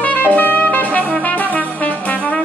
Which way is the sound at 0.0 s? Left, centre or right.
Left.